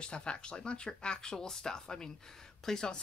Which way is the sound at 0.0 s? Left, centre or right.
Centre.